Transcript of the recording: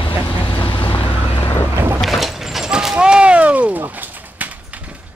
Whoa!